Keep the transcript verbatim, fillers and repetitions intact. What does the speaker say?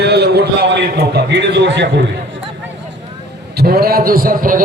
लंगोट लावायला येत नव्हता दीडच वर्षापूर्वी. थोड्या दिवसात.